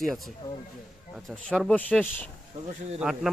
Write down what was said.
আছে। আচ্ছা, সর্বশেষ 8।